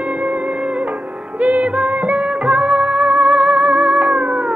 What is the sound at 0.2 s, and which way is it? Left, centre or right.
Music, right.